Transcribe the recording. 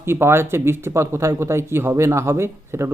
কি পাওয়া যাচ্ছে, বৃষ্টিপাত কোথায় কোথায় কি হবে না হবে সেটা।